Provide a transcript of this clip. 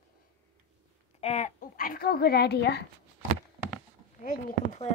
Oh, I've got a good idea. Then you can play.